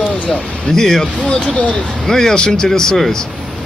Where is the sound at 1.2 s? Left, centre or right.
Left.